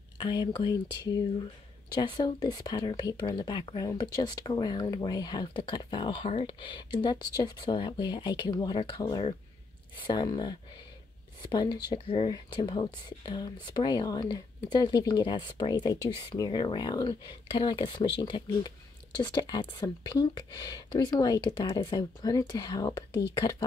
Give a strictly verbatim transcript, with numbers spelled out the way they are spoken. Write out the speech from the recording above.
I am going to gesso this pattern paper in the background, but just around where I have the cut file heart, and that's just so that way I can watercolor some spun sugar Tim Holtz um, spray on. Instead of leaving it as sprays, I do smear it around, kind of like a smudging technique, just to add some pink. The reason why I did that is I wanted to help the cut file.